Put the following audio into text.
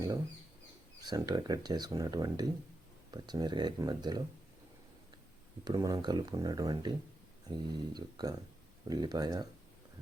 Centre cut చేసుకున్నటువంటి పచ్చిమిరకాయకి మధ్యలో ఇప్పుడు మనం కలుపుకున్నటువంటి ఈ యొక్క ఉల్లిపాయ.